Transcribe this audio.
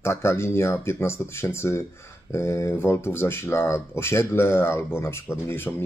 Taka linia 15 tysięcy voltów zasila osiedle albo na przykład mniejszą